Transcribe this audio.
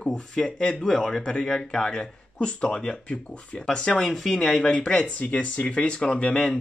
Cuffie e 2 ore per ricaricare custodia più cuffie. Passiamo infine ai vari prezzi che si riferiscono ovviamente